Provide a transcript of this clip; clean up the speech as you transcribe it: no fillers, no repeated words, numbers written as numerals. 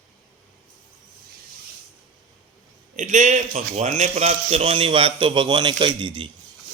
એટલે ભગવાનને પ્રાપ્ત કરવાની વાત તો ભગવાને કહી દીધી.